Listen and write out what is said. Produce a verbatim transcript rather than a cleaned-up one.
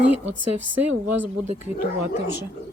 Оце все у вас буде квітувати вже.